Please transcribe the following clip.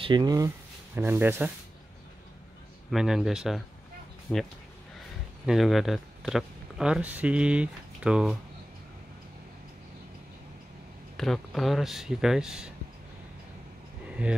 Sini mainan biasa, mainan biasa ya. Ini juga ada truk RC tuh, truk RC guys ya.